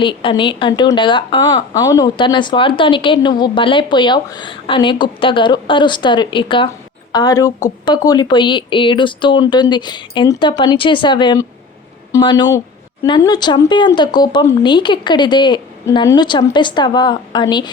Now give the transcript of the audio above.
అని అంటూ ఉండగా, అవును, తన స్వార్థానికే నువ్వు బలైపోయావు అని గుప్తా గారు అరుస్తారు. ఇక ఆరు కుప్పకూలిపోయి ఏడుస్తూ ఉంటుంది. ఎంత పని చేసావే మను, నన్ను చంపే అంత కోపం నీకెక్కడిదే, నన్ను చంపేస్తావా అని.